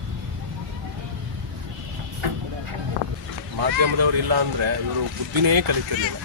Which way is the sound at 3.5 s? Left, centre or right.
Right.